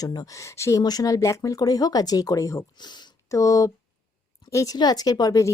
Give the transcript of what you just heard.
জন্য, সে emotional blackmail করেই হোক আর যেই করেই হোক। তো এই ছিল আজকের পর্বের।